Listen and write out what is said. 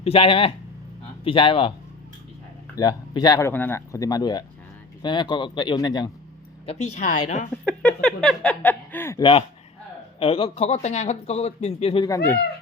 พี่ชายใช่ไหม ฮะ พี่ชายเปล่า พี่ชายอะไร เหรอพี่ชายเขาเด็กคนนั้นอ่ะคนที่มาด้วยอ่ะ ใช่ ใช่ไหมก็เอวแน่นจัง ก็พี่ชายเนาะ เหรอเออก็เขาก็แต่งงานเขาก็เปลี่ยนชุดกันดิ